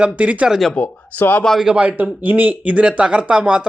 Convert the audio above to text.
തിരിച്ചറിഞ്ഞപ്പോൾ സ്വാഭാവികമായിട്ടും ഇനി ഇതിനെ തകർത്താൻ മാത്രം.